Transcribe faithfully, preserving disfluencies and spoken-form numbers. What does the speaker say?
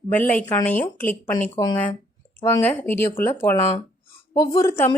Bell ஐக்கானையும் click பண்ணிக்கோங்க. வாங்க, வீடியோக்குள்ளே போகலாம். ஒவ்வொரு தமிழ்.